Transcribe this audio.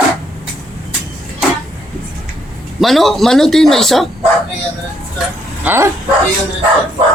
Mano? Mano ti may isa? 300, sir. Ha? 300, sir.